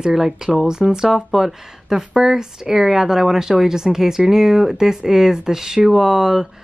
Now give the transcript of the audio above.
Are like closed and stuff, but the first area that I want to show you, just in case you're new, this is the shoe wall.